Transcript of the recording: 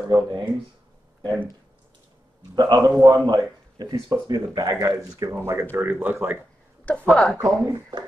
Real names, and the other one, like, if he's supposed to be the bad guy, is just giving him like a dirty look, like, the fuck? You call me?